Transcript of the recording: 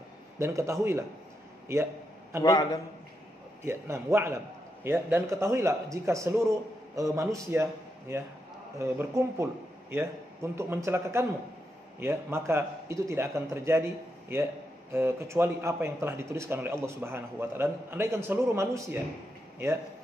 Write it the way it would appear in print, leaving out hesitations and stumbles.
Dan ketahuilah, ya, wa'lam, ya, wa'lam, ya, dan ketahuilah jika seluruh manusia, ya, berkumpul, ya, untuk mencelakakanmu, ya, maka itu tidak akan terjadi, ya, kecuali apa yang telah dituliskan oleh Allah Subhanahu wa taala. Dan andaikan seluruh manusia, ya,